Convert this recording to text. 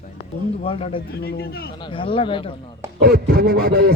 ಒಂದು ball dot ಆಯ್ತು, ಎಲ್ಲ ಬ್ಯಾಟರ್. ಉತ್ತಮವಾದ.